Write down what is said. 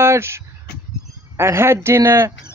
and had dinner.